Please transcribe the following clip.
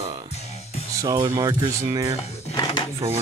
Solid markers in there for when.